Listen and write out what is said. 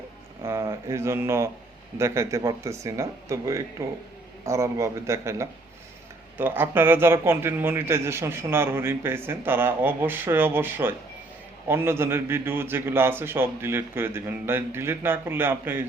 এই জন্য দেখাইতে পারতেছি না, তবু একটু আড়ালভাবে দেখাইলাম। তো আপনারা যারা কন্টেন্ট মনিটাইজেশন সোনার হরিণ পেয়েছেন তারা অবশ্যই অবশ্যই অন্যজনের ভিডিও যেগুলো আছে সব ডিলিট করে দিবেন। ডিলিট না করলে আপনি